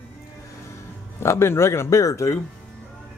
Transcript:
I've been drinking a beer or two.